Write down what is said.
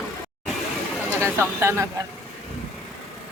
Samtanagar.